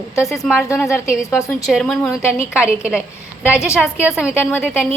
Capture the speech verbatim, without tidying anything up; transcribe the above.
तसेच मार्च दोन हजार तेवीसपासून चेअरमन म्हणून त्यांनी कार्य केलं आहे. राज्य शासकीय समित्यांमध्ये त्यांनी.